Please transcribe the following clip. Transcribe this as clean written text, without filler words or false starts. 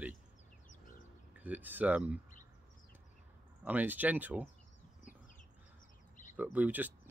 Because it's, I mean, it's gentle, but we were just